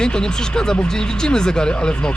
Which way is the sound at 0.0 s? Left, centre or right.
Left.